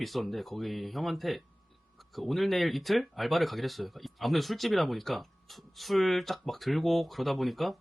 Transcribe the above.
있었는데 거기 형한테 그 오늘 내일 이틀 알바를 가기로 했어요. 아무래도 술집이다 보니까 술 쫙 막 들고 그러다 보니까.